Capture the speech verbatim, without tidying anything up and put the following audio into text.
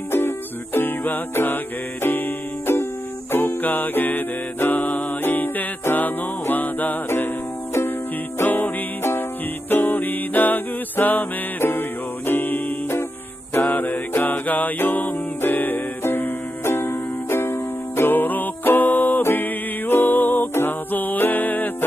月は陰り、木陰で泣いてたのは誰。一人一人慰めるように誰かが呼んでる。喜びを数えた。